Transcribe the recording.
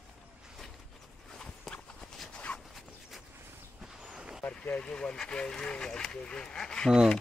6 KG, 1 KG, 2 KG. ಹಾಂ.